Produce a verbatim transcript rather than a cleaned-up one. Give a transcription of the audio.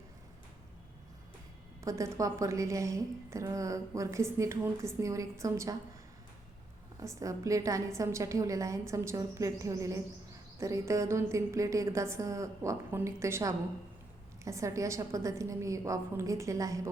पद्धत वापरलेली आहे. तर वर खिसणी ठेवून खिसणीवर एक चमचा असं प्लेट आणि चमचा ठेवलेला आहे आणि चमच्यावर प्लेट ठेवलेले आहेत. तर इथं दोन तीन प्लेट एकदाच वाफवून निघतं शाबू, यासाठी अशा पद्धतीने मी वाफवून घेतलेला आहे.